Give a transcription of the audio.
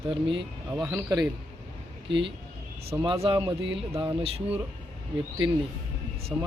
तर मी आवाहन करेल की समाजामधील दानशूर व्यक्तींनी.